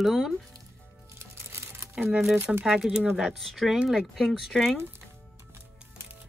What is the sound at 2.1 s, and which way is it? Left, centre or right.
Speech, centre.